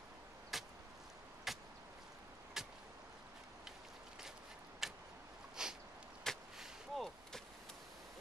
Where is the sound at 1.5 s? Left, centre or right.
Centre.